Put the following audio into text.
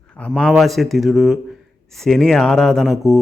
అమావాస్య తిథులు శని ఆరాధనకు.